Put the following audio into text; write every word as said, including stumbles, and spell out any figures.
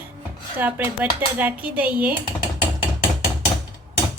તો આપણે બટર રાખી દઈએ.